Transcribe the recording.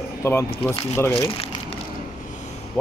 طبعا 360 درجه اهي.